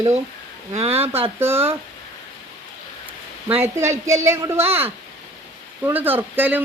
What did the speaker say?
Hello, ആ പത്തോ മയത്ത് കളിക്കല്ലേ, ഇങ്ങോട്ട് വാ. സ്കൂള് തുറക്കലും.